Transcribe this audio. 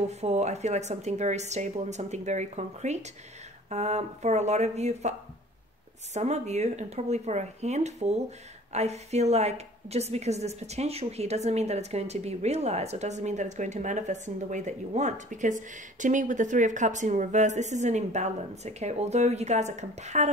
For, I feel like, something very stable and something very concrete. For a lot of you, for some of you, and probably for a handful, I feel like just because there's potential here doesn't mean that it's going to be realized, or doesn't mean that it's going to manifest in the way that you want. Because to me, with the Three of Cups in reverse, this is an imbalance, okay? Although you guys are compatible,